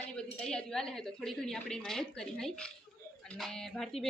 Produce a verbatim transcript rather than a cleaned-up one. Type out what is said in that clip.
બધી તૈયારીઓ હાલે છે, તો થોડી ઘણી આપણે એમાં હેલ્પ કરી હઈ. અને ભારતીબેન.